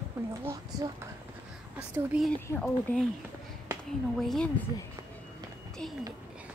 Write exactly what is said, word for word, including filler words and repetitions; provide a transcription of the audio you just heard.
When it locks up, I'll still be in here. Oh, dang. There ain't no way in there. Dang it.